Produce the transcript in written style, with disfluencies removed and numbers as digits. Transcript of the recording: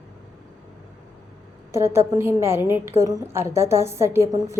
तर आता आपण हे मॅरिनेट करून अर्धा ताससाठी आपण.